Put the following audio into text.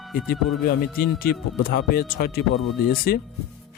ইতিপূর্বে আমি 3টি ধাপে 6টি পর্ব দিয়েছি।